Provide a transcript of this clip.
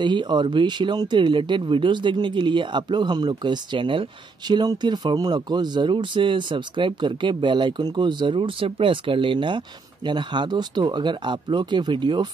ही और भी शिलोंग तीर रिलेटेड वीडियोस देखने के लिए आप लोग हम लोग का इस चैनल शिलोंग तीर फार्मूला को ज़रूर से सब्सक्राइब करके बेल आइकन को ज़रूर से प्रेस कर लेना। यानी हाँ दोस्तों, अगर आप लोग के वीडियो।